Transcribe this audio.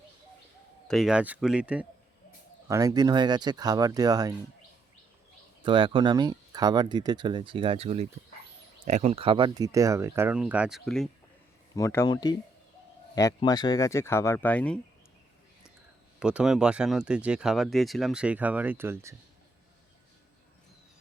তো এই গাছগুলিতে অনেক দিন হয়ে গেছে খাবার দেওয়া হয়নি, তো এখন আমি খাবার দিতে চলেছি গাছগুলিতে। এখন খাবার দিতে হবে, কারণ গাছগুলি মোটামুটি এক মাস হয়ে গেছে খাবার পাইনি। প্রথমে বসানোতে যে খাবার দিয়েছিলাম সেই খাবারই চলছে।